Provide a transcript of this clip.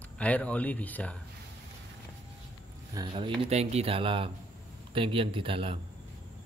Air oli bisa. Nah, kalau ini tangki dalam, tangki yang di dalam.